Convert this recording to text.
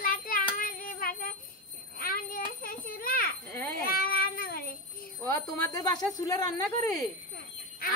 আমাদের বাসায় চুলা রান্না করে। ও, তোমাদের বাসায় চুলা রান্না করে?